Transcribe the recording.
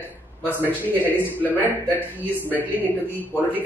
Was mentioning a Chinese diplomat that he is meddling into the political